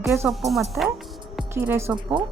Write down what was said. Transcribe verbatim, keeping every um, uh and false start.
ಸೊಪ್ಪು ಮತ್ತು ಕೀರೆ ಸೊಪ್ಪು.